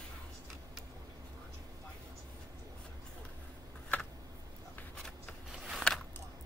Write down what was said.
(no speech)